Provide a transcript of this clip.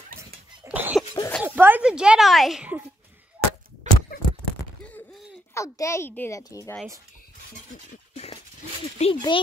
Bo the Jedi! How dare you do that to you guys? Big Bang.